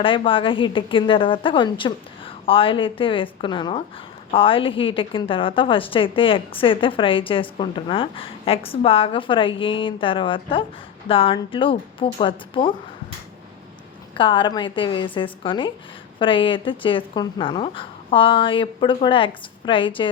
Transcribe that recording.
కడాయి బాగా హీట్ ఎక్కిన తర్వాత కొంచెం ఆయిల్ అయితే వేసుకున్నాను. ఆయిల్ హీట్ ఎక్కిన తర్వాత ఫస్ట్ అయితే ఎగ్స్ అయితే ఫ్రై చేసుకుంటున్నా. ఎగ్స్ బాగా ఫ్రై అయిన తర్వాత దాంట్లో ఉప్పు, పసుపు, కారం అయితే వేసేసుకొని ఫ్రై అయితే చేసుకుంటున్నాను. ఎప్పుడు కూడా ఎగ్స్ ఫ్రై.